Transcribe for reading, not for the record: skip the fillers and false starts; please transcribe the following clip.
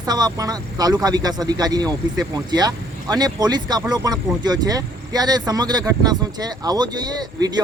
વસાવા પણ તાલુકા વિકાસ અધિકારીની ઓફિસે પહોંચ્યા અને પોલીસ કાફલો પણ પહોંચ્યો છે. ત્યારે સમગ્ર ઘટના શું છે, આવો જોઈએ વિડીયો.